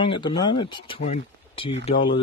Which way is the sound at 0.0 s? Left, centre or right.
Centre.